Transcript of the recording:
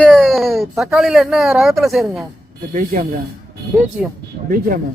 தக்காளியில் என்ன ரகத்தில் சேருங்க? பேஜியம் தான். பேஜியம். பேஜியம்.